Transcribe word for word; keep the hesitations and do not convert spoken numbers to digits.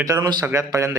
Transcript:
मित्रांनो, सगळ्यात पहिल्यांदा.